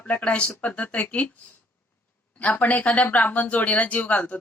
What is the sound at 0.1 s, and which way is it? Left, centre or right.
Speech, centre.